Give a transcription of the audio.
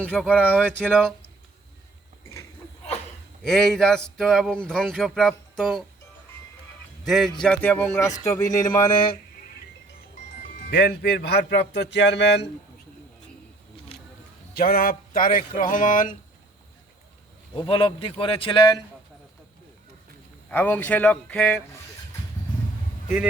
ধ্বংস করা হয়েছিল। এই রাষ্ট্র এবং ধ্বংসপ্রাপ্ত দেশ, জাতি এবং রাষ্ট্র বিনির্মাণে বিএনপির ভারপ্রাপ্ত চেয়ারম্যান জনাব তারেক রহমান উপলব্ধি করেছিলেন এবং সে লক্ষ্যে তিনি।